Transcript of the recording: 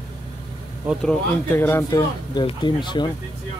Otro integrante del Team Sion.